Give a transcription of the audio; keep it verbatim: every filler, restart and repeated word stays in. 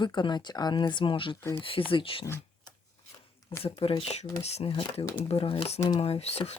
Виконати, а не зможете фізично. Заперечую весь негатив, убираю, знімаю всю.